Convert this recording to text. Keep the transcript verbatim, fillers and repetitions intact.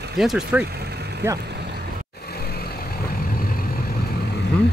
The answer is three. Yeah. Mm-hmm.